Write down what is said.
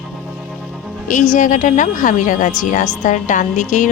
এই জায়গাটার নাম হামিরাগাছি। রাস্তার ডান দিকেই।